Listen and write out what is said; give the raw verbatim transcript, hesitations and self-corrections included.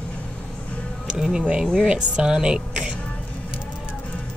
Anyway, we're at Sonic.